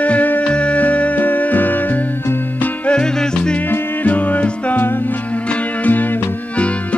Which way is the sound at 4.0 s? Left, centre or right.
Left.